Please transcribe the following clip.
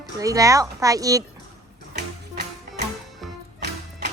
เหลืออีกแล้วใส่อีก